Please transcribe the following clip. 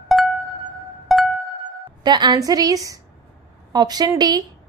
The answer is option D.